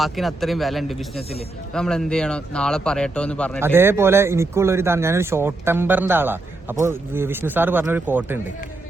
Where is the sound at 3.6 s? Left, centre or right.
Centre.